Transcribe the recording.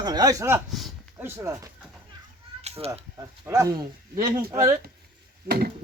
এই শালা, এই শালা, শালা, শালা। হুম।